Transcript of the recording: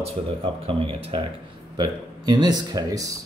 For the upcoming attack. But in this case,